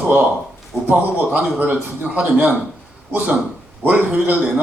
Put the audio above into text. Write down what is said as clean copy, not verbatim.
우파 후보 단일화를 추진하려면 우선 월 회비를 내는.